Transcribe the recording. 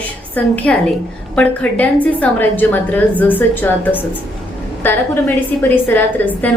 संख्या आले, पण खड्ड्यांचे साम्राज्य मात्र जसंच्या तसंच. तारापूर एमआयडीसी परिसरात रस्त्यांवर.